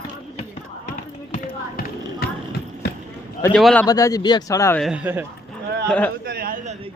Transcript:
હજી ઓલા બધા હજી બેગ ચડાવે.